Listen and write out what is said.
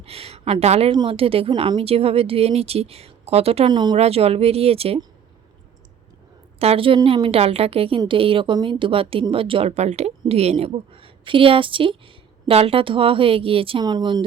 আর ডালের মধ্যে দেখুন আমি যেভাবে ধুয়ে নিচ্ছি কতটা নোংরা জল বেরিয়েছে, তার জন্যে আমি ডালটাকে কিন্তু এইরকমই দুবার তিনবার জল পাল্টে ধুয়ে নেব। ফিরে আসছি, ডালটা ধোয়া হয়ে গিয়েছে আমার বন্ধু।